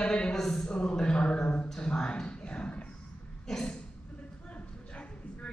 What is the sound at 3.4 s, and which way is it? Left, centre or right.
Throat clearing, centre.